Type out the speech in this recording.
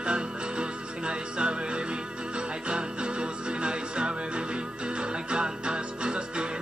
Tantas cosas que nadie sabe de mí, hay tantas cosas que nadie sabe de mí, hay tantas cosas que